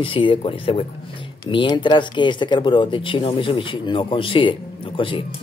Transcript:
Coincide con este hueco. Mientras que este carburador de chino Mitsubishi no coincide.